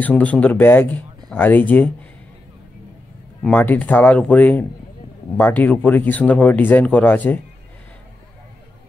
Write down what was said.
সুন্দর সুন্দর ব্যাগ, আর এই যে মাটির থালার উপরে, বাটির উপরে কি সুন্দরভাবে ডিজাইন করা আছে।